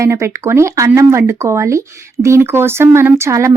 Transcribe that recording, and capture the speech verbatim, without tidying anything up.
పైన పెట్టుకొని అన్నం వండుకోవాలి. దీనికోసం మనం చాలా.